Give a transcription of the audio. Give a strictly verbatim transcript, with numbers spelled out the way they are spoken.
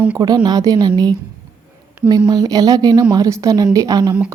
కూడా నాదేనని. మిమ్మల్ని ఎలాగైనా మారుస్తానండి ఆ నమ్మకం.